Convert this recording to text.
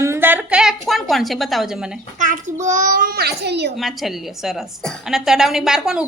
અંદર કયા કોણ કોણ છે, બતાવજો મને. કાચબો, માછલીઓ. માછલીઓ, સરસ. અને તળાવની બહાર કોણ?